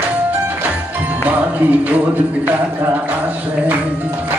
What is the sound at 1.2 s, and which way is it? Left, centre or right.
Music, right.